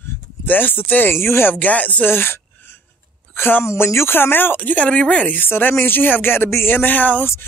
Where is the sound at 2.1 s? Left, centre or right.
Left.